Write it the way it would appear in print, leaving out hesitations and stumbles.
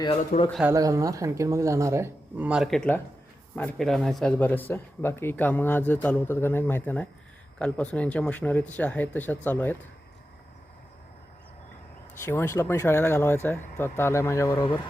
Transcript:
याला थोडं खायला घालणार, आणखीन मग जाणार आहे मार्केटला. मार्केट आणायचं आज बरंचसं. बाकी कामं आज चालू होतात का नाही माहिती नाही. कालपासून यांच्या मशिनरी तशा आहेत तशाच चालू आहेत. शिवांशला पण शाळेला घालवायचं आहे, तो आता आला आहे माझ्याबरोबर.